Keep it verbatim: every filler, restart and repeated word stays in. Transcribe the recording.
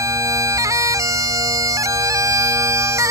(no speech)